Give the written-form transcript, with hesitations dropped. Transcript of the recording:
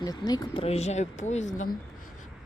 Смітник, проїжджаю поїздом.